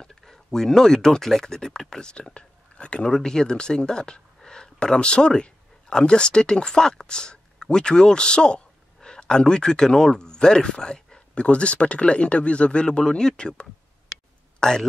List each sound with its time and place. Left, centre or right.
0.0 s speech: centre